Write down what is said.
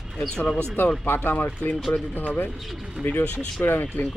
এছাড়া অবস্থা, ওর পাটা আমার ক্লিন করে দিতে হবে। ভিডিও শেষ করে আমি ক্লিন।